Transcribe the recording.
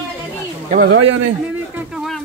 ¿Qué pasó, Johnny?